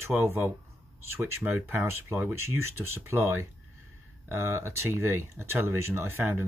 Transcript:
12 volt switch mode power supply, which used to supply a TV, a television that I found in